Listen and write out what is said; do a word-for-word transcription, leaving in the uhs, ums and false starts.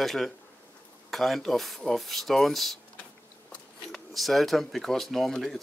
Special kind of, of stones seldom, because normally it's.